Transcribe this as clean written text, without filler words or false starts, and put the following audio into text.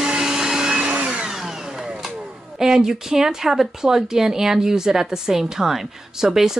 And you can't have it plugged in and use it at the same time. So basically,